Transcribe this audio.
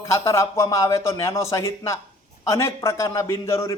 ખાતર આપવામાં આવે તો નેનો સહિતના અનેક પ્રકારના બિનજરૂરી.